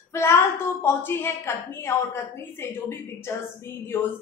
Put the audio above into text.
फिलहाल तो पहुंची है कटनी और कटनी से जो भी पिक्चर्स, वीडियोस।